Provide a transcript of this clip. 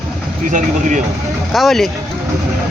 ती सारखी बकरी आहे. का बोलली?